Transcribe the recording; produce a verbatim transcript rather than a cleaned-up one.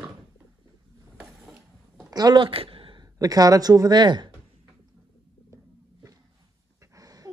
Oh, look, the carrot's over there.